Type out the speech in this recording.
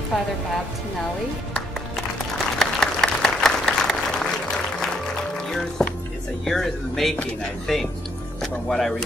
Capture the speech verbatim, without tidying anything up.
Father Bob Tonelli. Years, it's a year in the making, I think, from what I remember.